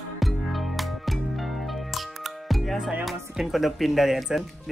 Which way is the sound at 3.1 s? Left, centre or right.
Centre.